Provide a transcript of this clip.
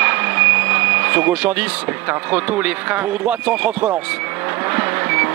Sur gauche 110. Putain, trop tôt les freins. Pour droite 130 relance.